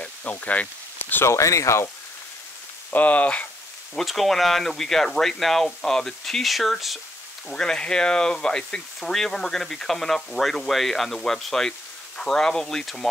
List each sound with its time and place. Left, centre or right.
0.0 s speech: left
1.2 s speech: left
2.9 s speech: left
3.9 s speech: centre